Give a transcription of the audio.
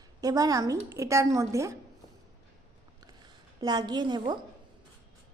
এবার আমি এটার মধ্যে লাগিয়ে নেব।